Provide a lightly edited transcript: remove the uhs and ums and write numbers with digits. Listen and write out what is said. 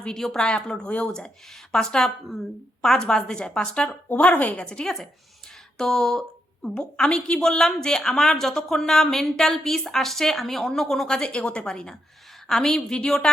Video প্রায় upload হয়েও যায়, 5টা 5 বাজতে যায়, 5টার ওভার হয়ে গেছে, ঠিক আছে। তো আমি কি বললাম যে আমার যতক্ষণ না মেন্টাল পিস আসছে আমি অন্য কোনো কাজে এগোতে পারি না। আমি ভিডিওটা